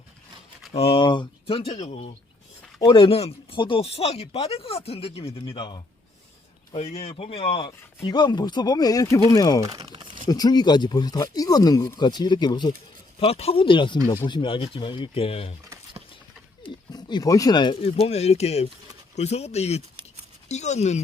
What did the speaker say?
전체적으로 올해는 포도 수확이 빠를 것 같은 느낌이 듭니다. 이게 보면 이건 벌써 보면 이렇게 보면 줄기까지 벌써 다 익었는 것 같이 이렇게 벌써 다 타고 내렸습니다. 보시면 알겠지만 이렇게 이 보이시나요? 이 보면 이렇게 벌써부터 이게 익었는.